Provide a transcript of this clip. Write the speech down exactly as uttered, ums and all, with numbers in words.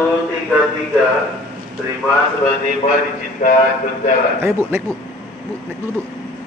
Tiga tiga, terima sebagai diizinkan berjalan. Ayo Bu, naik Bu. Bu, naik dulu Bu.